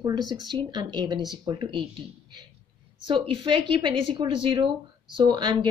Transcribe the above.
Equal to 16 and a1 is equal to 80. So if I keep n is equal to 0, so I'm